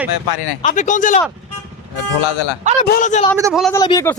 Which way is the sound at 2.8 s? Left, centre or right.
Left.